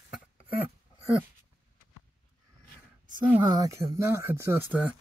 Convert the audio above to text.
Somehow I cannot adjust that.